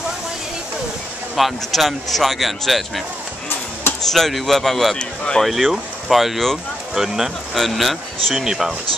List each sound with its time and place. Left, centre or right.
1.3 s speech: centre
4.0 s speech: centre
4.9 s speech: centre
5.4 s speech: centre